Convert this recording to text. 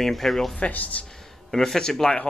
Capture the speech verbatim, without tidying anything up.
The Imperial Fists. The Mephitic Blight.